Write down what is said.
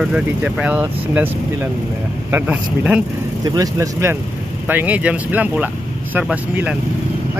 Udah di CPL 99 ya. Tanggal 9, CPL 99. Tayangnya jam 9 pula, serba 9.